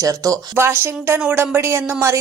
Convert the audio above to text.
ചേർത്തു. വാഷിംഗ്ടൺ ഉടമ്പടി എന്നും.